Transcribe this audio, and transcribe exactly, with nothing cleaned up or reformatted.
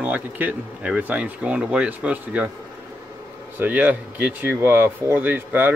Like a kitten. Everything's going the way it's supposed to go. So yeah, get you uh, four of these batteries.